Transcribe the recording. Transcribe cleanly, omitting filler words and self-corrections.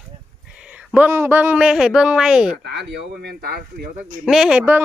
เบิ่งเบิ่งแม่ให้เบิ่งไว้ ตาเหลียวบ่แม่นตาเหลียวทั้งอื่น แม่ให้เบิ่ง